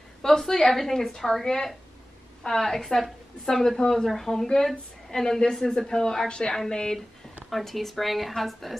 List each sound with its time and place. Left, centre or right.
0.2 s a woman's voice: centre
7.4 s speech: centre